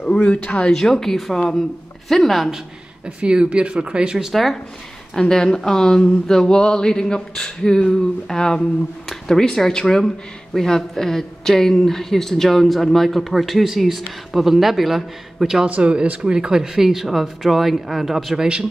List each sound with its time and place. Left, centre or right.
0.0 s speech: left
0.7 s speech: centre
3.2 s speech: right
4.3 s a man's voice: centre
5.1 s a man's voice: centre
15.8 s speech: right; by 18.4 s centre
18.4 s speech: centre